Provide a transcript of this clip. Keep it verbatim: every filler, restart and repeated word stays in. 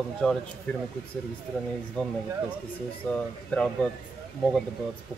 Означава ли, че фирми, които са регистрирани извън Европейския съюз, трябва да бъдат, могат да бъдат спокойни?